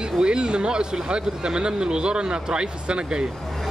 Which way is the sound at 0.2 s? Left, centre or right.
Right.